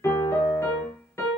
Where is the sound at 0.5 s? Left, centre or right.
Left.